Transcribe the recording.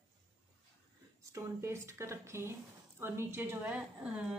Stone paste कर रखे हैं और नीचे जो है।